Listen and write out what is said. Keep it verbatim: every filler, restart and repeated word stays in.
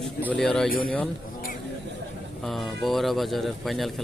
গলিয়ারা union বওয়ারা বাজারের final খেলা।